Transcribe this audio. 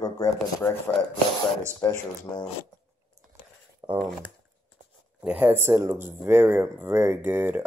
Go grab the Black Friday specials, man. The headset looks very, very good.